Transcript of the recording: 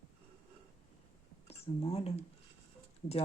З емалю.